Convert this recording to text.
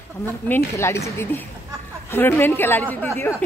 हाम्रो मेन खेलाडी चाहिँ दिदी, हाम्रो मेन खेलाडी चाहिँ दिदी हो।